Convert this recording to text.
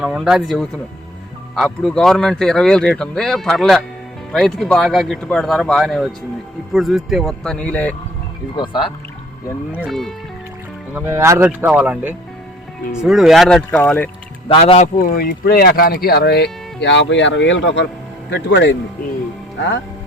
ఉండాది చెబుతున్నాం. అప్పుడు గవర్నమెంట్ 20,000 రేటు ఉంది, పర్లే రైతుకి బాగా గిట్టుబాటు ధర బాగానే వచ్చింది. ఇప్పుడు చూస్తే ఉత్త నీళ్ళే. ఇదిగో సార్ ఇవన్నీ చూడు. ఇంకా మేము ఏడ తట్టుకోవాలండి చూడు, ఏడ తట్టుకోవాలి. దాదాపు ఇప్పుడే ఎకరానికి 60, 50, 60 వేల రూపాయలు పెట్టుబడి అయింది.